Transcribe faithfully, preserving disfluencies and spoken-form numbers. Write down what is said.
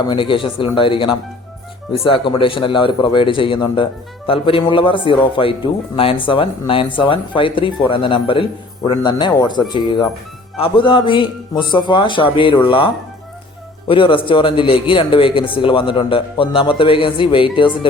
Communication skill ഉണ്ടായിരിക്കണം. Visa, accommodation എല്ലാം അവർ provide ചെയ്യുന്നുണ്ട്. താല്പര്യമുള്ളവർ zero five two nine seven nine seven five three four എന്ന നമ്പറിൽ ഉടൻ തന്നെ വാട്സപ്പ് ചെയ്യുക. അബുദാബി മുസഫ ഷാബിയയിലുള്ള ഒരു റെസ്റ്റോറൻറ്റിലേക്ക് രണ്ട് വേക്കൻസികൾ വന്നിട്ടുണ്ട്. ഒന്നാമത്തെ വേക്കൻസി വെയിറ്റേഴ്സിന്റെ.